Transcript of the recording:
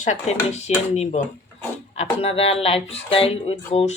সাথে মিশিয়ে নিব। আপনারা লাইফস্টাইল উইথ বউ।